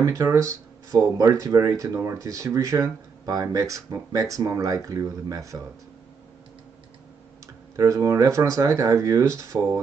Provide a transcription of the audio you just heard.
Parameters for multivariate normal distribution by maximum likelihood method. There is one reference site I've used for